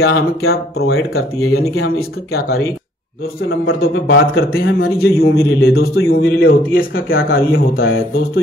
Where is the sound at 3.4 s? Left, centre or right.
Left.